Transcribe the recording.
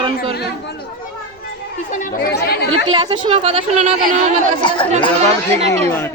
করবে। তাহলে ক্লাসের সময় কথা শোনো না কেন? আমার কাছে আসো না কেন? ঠিক নিয়ে।